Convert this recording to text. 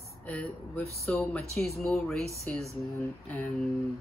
With so machismo, racism, and